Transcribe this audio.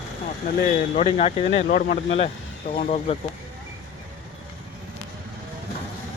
ಒಟ್ಟಿನಲ್ಲಿ ಲೋಡಿಂಗ್ ಹಾಕಿದ್ದೀನಿ, ಲೋಡ್ ಮಾಡಿದ್ಮೇಲೆ ತೊಗೊಂಡು ಹೋಗಬೇಕು.